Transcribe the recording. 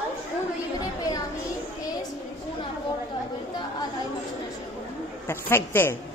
Un llibre per a mi és una porta oberta a la imaginació. Perfecte.